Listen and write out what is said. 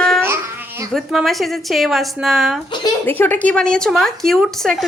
ভূত মামা সেজেছে ওয়াসনা। দেখি ওটা কি বানিয়েছো মা? কিউটস একটা।